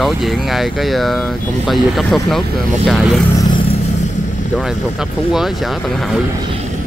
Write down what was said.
Đối diện ngay cái công ty cấp thoát nước Mỏ Cày vậy. Chỗ này thuộc ấp Phú Quế, xã Tân Hội.